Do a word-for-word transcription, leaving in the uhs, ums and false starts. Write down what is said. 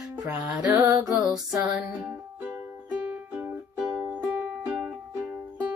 Prodigal son.